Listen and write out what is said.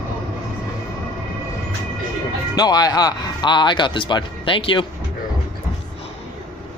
No, I got this, bud. Thank you.